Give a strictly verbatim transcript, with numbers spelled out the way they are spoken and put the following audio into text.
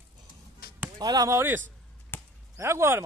Vai lá, Maurício. É agora,